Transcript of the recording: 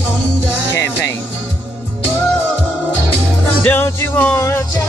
Campaign. Don't you wanna?